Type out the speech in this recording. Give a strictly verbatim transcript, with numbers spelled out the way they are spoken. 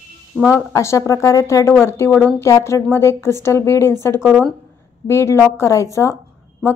मग अशा प्रकारे थ्रेड वरती ओढून त्या थ्रेडमध्ये एक क्रिस्टल बीड इन्सर्ट करून बीड लॉक करायचं. मग.